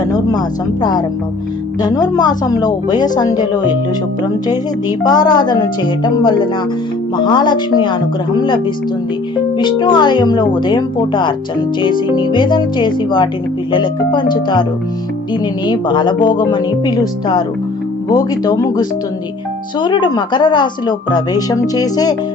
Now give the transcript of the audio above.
ధనుర్మాసం ప్రారంభం. ధనుర్మాసంలో ఉభయ సంధ్యలో ఇల్లు శుభ్రం చేసి దీపారాధన చేయటం వలన మహాలక్ష్మి అనుగ్రహం లభిస్తుంది. విష్ణు ఆలయంలో ఉదయం పూట అర్చన చేసి నివేదన చేసి వాటిని పిల్లలకు పంచుతారు. దీనిని బాలభోగమని పిలుస్తారు. భోగితో ముగుస్తుంది. సూర్యుడు మకర రాశిలో ప్రవేశం చేసే.